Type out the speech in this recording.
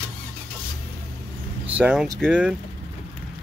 Sounds good.